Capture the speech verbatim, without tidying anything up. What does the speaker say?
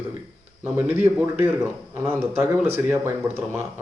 உதவி. நம்ம நிதியை போட்டுகிட்டே இருக்கிறோம், ஆனால் அந்த தகவலை சரியாக பயன்படுத்துகிறோமா?